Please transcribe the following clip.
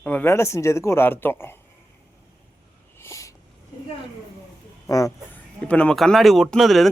நம்ம வேலை செஞ்சதுக்கு ஒரு அர்த்தம். இப்போ நம்ம கண்ணாடி ஒட்டினதுல எதுவும்.